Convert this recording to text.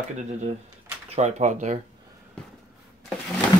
Into the tripod there.